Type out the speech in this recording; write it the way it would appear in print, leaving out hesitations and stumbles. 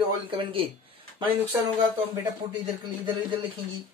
All income and gain, माने नुकसान होगा तो हम बेटा पुट इधर इधर इधर लिखेंगे।